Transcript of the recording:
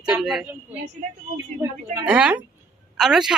চলবে। হ্যাঁ, আমরা।